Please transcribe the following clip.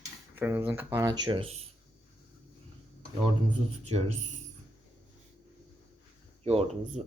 Fırınımızın kapağını açıyoruz. Yoğurdumuzu tutuyoruz. Yoğurdumuzu.